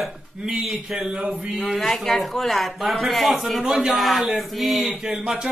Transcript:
Nickel, l'ho visto. Non l'hai calcolato. Ma per forza non ho gli alert, Nickel, ma c'è.